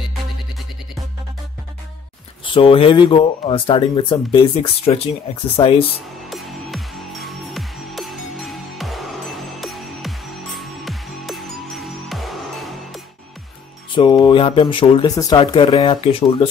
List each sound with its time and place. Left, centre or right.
2.5 s speech: centre
6.3 s music: centre
13.9 s speech: centre